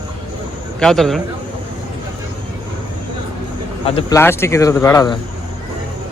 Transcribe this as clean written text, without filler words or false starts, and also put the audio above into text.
ಯಾವ ಥರದ್ದು ಅದು? ಪ್ಲಾಸ್ಟಿಕ್ ಇದ್ರದ್ದು ಬೇಡ ಅದು.